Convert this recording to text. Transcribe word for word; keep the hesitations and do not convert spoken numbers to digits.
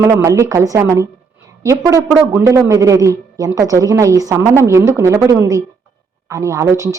మళ్ళీ కలిశామని. ఎప్పుడెప్పుడో గుండెలో మెదిలేది, ఎంత జరిగినా ఈ సంబంధం ఎందుకు నిలబడి ఉంది అని ఆలోచించి.